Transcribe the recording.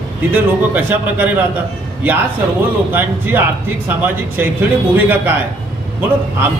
तिथे लोक कशा प्रकारे राहतात, या सर्व लोकांची आर्थिक, सामाजिक, शैक्षणिक भूमिका काय, म्हणून.